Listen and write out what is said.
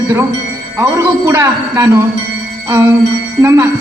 ಇದ್ರು. ಅವ್ರಿಗೂ ಕೂಡ ನಾನು ನಮ್ಮ.